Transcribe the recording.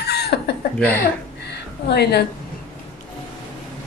Yani. Aynen.